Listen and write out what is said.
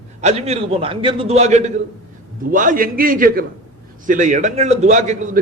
அஜ்மீருக்கு போகணும், அங்கிருந்து துவா கேட்டுக்கிறது. துவா எங்கேயும் கேட்கலாம். சில இடங்கள்ல துவா கேட்கறது.